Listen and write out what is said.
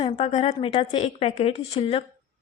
स्वयंपाकघरात मिठाचे एक पॅकेट शिल्लक.